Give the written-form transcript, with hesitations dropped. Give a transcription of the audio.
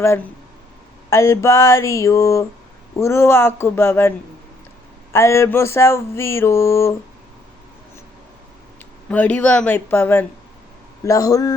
அல் பாரியு உருவாக்குபவன். அல் முஸவ்விரு வடிவமைப்பவன். லஹுல்.